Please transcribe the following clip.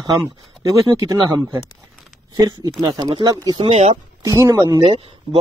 Hump देखो इसमें कितना हम्प है, सिर्फ इतना सा, मतलब इसमें आप 3 बंदे।